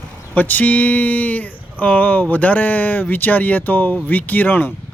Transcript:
પછી વધારે વિચારીએ તો વિકિરણ.